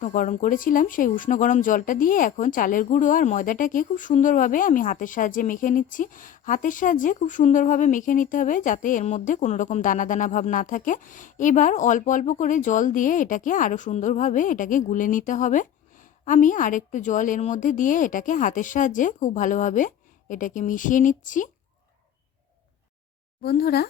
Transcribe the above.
গরম করেছিলাম, সেই উষ্ণ গরম জলটা দিয়ে এখন চালের গুঁড়ো আর ময়দাটাকে খুব সুন্দরভাবে আমি হাতের সাহায্যে মেখে নিচ্ছি। হাতের সাহায্যে খুব সুন্দরভাবে মেখে নিতে হবে যাতে এর মধ্যে কোনো রকম দানা দানা ভাব না থাকে। এবার অল্প অল্প করে জল দিয়ে এটাকে আরও সুন্দরভাবে এটাকে গুলে নিতে হবে। আমি আর একটু জল এর মধ্যে দিয়ে এটাকে হাতের সাহায্যে খুব ভালোভাবে এটাকে মিশিয়ে নিচ্ছি। বন্ধুরা,